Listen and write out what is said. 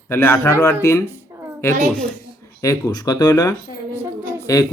তাহলে 18 আর 3 21, 21। কত হলো? 21।